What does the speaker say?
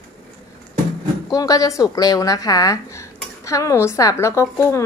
กุ้งก็จะสุกเร็วนะคะ ทั้งหมูสับแล้วก็กุ้ง